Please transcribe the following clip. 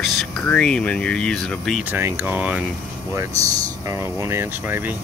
Screaming you're using a B tank on what's, I don't know, 1 inch maybe.